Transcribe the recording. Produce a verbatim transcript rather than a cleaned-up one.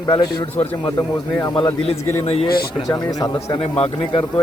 Ballot युनिट्सवरची मतं मोजणी आम्हाला दिलीच गेली नाहीये. त्याची आम्ही सातत्याने मागणी करतोय.